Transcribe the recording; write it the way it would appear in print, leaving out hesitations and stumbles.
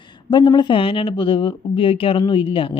അപ്പം നമ്മൾ ഫാനാണ് പൊതുവെ ഉപയോഗിക്കാറൊന്നും ഇല്ല.